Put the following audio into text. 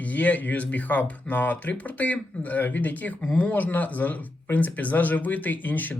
Є USB-хаб на три порти, від яких можна, в принципі, заживити інші.